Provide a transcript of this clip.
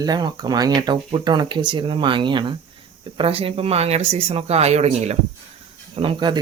ഉണക്ക മാങ്ങ കേട്ടോ, ഉപ്പിട്ട് ഉണക്കി വെച്ചിരുന്ന മാങ്ങയാണ്. ഇപ്രാവശ്യം ഇപ്പം മാങ്ങയുടെ സീസണൊക്കെ ആയി തുടങ്ങിയല്ലോ. അപ്പം നമുക്കതിൽ.